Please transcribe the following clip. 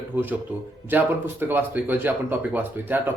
होऊ शकतो. जे आपण पुस्तकं वाचतोय किंवा जे आपण टॉपिक वाचतोय त्या टॉपिक.